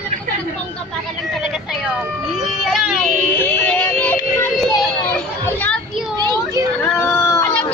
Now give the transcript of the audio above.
Ng bongga para lang talaga sa'yo. I love you. Thank you. Alam.